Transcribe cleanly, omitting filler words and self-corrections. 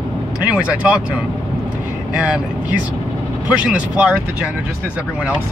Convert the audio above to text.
Anyways, I talked to him, and he's pushing this flat earth agenda just as everyone else.